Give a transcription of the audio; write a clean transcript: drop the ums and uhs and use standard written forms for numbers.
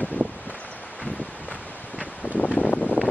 (no speech)